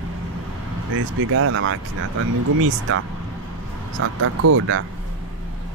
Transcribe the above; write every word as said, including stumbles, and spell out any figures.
Per spiegare la macchina, tranne il gommista, salta a coda.